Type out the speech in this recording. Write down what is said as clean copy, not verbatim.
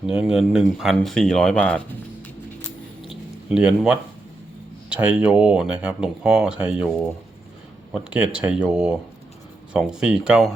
เนื้อเงิน 1,400 บาท เหรียญวัด ชัยโยนะครับ หลวงพ่อชัยโย วัดเกตชัยโย 2495